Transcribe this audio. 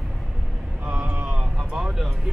About the.